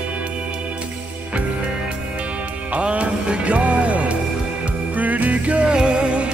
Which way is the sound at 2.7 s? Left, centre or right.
Right.